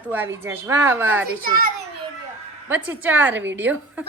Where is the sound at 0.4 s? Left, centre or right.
Centre.